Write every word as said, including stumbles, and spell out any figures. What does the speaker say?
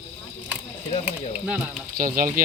না না না। চল জাল কি।